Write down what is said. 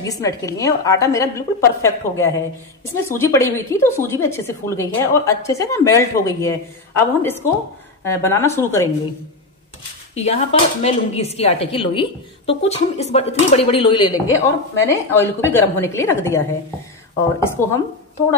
20 minute के लिए और आटा मेरा बिल्कुल परफेक्ट हो गया है। इसमें सूजी पड़ी हुई थी तो सूजी भी अच्छे से फूल गई है और अच्छे से ना मेल्ट हो गई है। अब हम इसको बनाना शुरू करेंगे। यहाँ पर मैं लूंगी इसकी आटे की लोई। तो कुछ हम इस इतनी बड़ी बड़ी लोई ले लेंगे और मैंने ऑयल को भी गर्म होने के लिए रख दिया है। और इसको हम थोड़ा